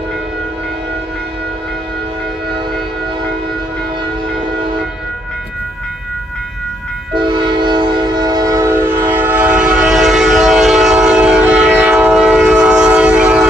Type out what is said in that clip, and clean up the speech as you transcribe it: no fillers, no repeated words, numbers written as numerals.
(no speech)